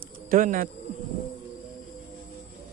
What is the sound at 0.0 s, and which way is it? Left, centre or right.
Bird, right.